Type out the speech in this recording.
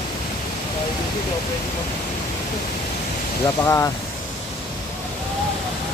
Wala pa ka.